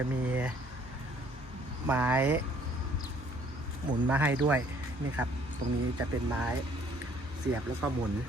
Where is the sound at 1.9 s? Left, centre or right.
Centre.